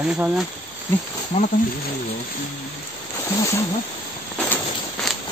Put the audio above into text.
Ini soalnya. Nih, mana tuh? Mana?